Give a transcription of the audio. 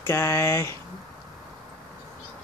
Guy.